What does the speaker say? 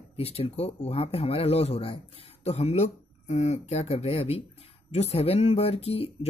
Piston को, वहाँ पे हमारा लॉस हो रहा है। तो हम लोग क्या कर रहे हैं अभी, जो 7 बार की जो